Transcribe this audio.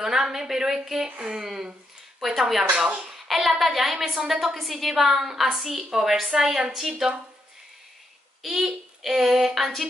Perdonadme, pero es que pues está muy arrugado. Es la talla M, son de estos que se llevan así, oversize, anchitos. Y anchitos.